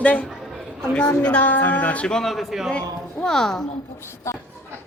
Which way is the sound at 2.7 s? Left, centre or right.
Centre.